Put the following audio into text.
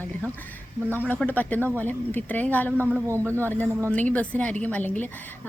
ആഗ്രഹം. അപ്പം നമ്മളെ കൊണ്ട് പറ്റുന്ന പോലെ ഇപ്പം ഇത്രയും കാലം നമ്മൾ പോകുമ്പോൾ എന്ന് പറഞ്ഞാൽ നമ്മളൊന്നെങ്കിൽ ബസ്സിനായിരിക്കും, അല്ലെങ്കിൽ